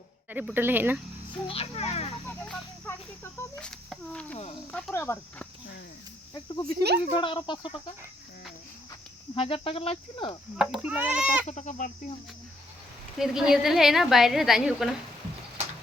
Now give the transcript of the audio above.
ᱫᱟᱨᱮ ᱵᱩᱴᱟᱹ ᱞᱮ ᱦᱮᱡ ᱮᱱᱟ᱾ তারপরে আবার কি? একটুকু বেশি বেশি ভাড়া আরো 500 টাকা, 1000 টাকা লাগছিল, বেশি লাগালে 500 টাকা বাড়তি হবে। ᱱᱤᱛ ᱜᱮ ᱧᱤᱨ ᱛᱮᱞᱮ ᱦᱮᱡ ᱮᱱᱟ, ᱵᱟᱭᱨᱮ ᱨᱮ ᱫᱟᱜ ᱧᱩᱨᱩᱜ ᱠᱟᱱᱟ᱾